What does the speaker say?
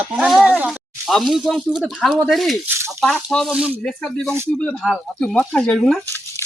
আর মুই কং তুই বোধ ভাল বোধ রে, আর পাড়া সব মুই লেসকা দিয়ে কং তুই বলে ভাল, আর তুই মদ খাস যাইবো না।